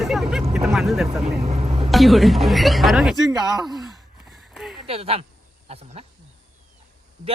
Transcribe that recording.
इथं मांडलं धरतात नाही. चिंगा. थांब, असं म्हणा.